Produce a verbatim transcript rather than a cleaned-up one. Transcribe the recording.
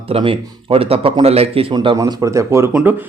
మాత్రమే. కాబట్టి తప్పకుండా లైక్ చేసి ఉంటారు మనస్ఫూర్తిగా కోరుకుంటూ.